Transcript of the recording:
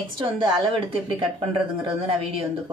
Next வந்து அளவெடுத்து எப்படி கட் பண்ணுறதுங்கிறது வந்து நான் வீடியோ வந்து.